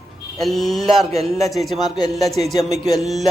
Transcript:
എല്ലാവർക്കും, എല്ലാ ചേച്ചിമാർക്കും, എല്ലാ ചേച്ചിയമ്മയ്ക്കും, എല്ലാ.